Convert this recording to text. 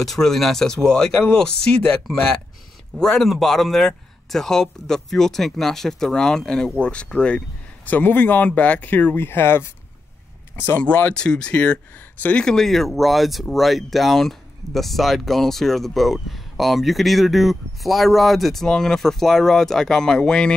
It's really nice as well. I got a little SeaDek mat right on the bottom there to help the fuel tank not shift around, and it works great. So moving on back here, we have some rod tubes here. So you can lay your rods right down the side gunnels here of the boat. You could either do fly rods, it's long enough for fly rods. I got my